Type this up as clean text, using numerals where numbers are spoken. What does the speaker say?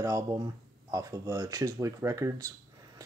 Album off of Chiswick Records.